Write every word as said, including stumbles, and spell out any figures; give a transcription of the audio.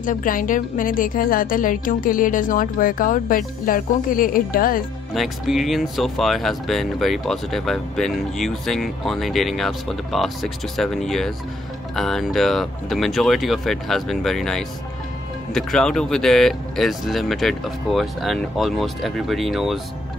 मतलब ग्राइंडर मैंने देखा है ज़्यादातर लड़कियों के लिए does not work out, but लड़कों के लिए it does. My experience so far has been very positive. I've been using online dating apps for the past six to seven years, and uh, the majority of it has been very nice. The crowd over there is limited, of course, and almost everybody knows.